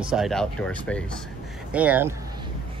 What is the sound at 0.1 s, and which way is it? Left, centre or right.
Speech, centre.